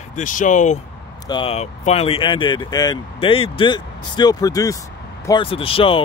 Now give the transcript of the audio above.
The show finally ended, and they did still produce parts of the show.